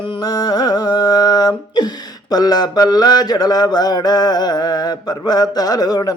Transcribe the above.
పల్ల పల్ల జడలవాడ పర్వతాలు.